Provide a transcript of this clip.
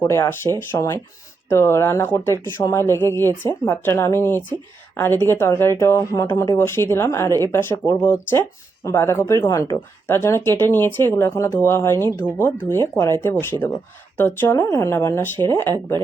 করে আসে সময়। তো রান্না করতে একটু সময় লেগে গিয়েছে, ভাতটা নামিয়ে নিয়েছি। আর এদিকে তরকারিটাও মোটামুটি বসিয়ে দিলাম। আর এ পাশে করবো হচ্ছে বাঁধাকপির ঘন্ট, তার জন্য কেটে নিয়েছি, এগুলো এখনও ধোয়া হয়নি, ধুবো, ধুয়ে কড়াইতে বসিয়ে দেবো। তো চলো রান্না বান্না সেরে একবারে।